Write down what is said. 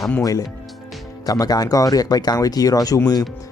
ามมวยเลย กรรมการก็เรียกไปกลางเวทีรอชูมือ